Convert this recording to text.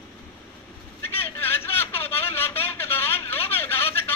देखिए रचना, आपको बता दूं, लॉकडाउन के दौरान लोग घरों से कम।